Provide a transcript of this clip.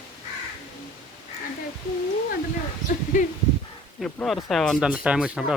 అంటే పువ్వు అంటలేవు. ఎప్పుడో అరుస్తాయి, దాంట్లో టైం వచ్చినప్పుడు.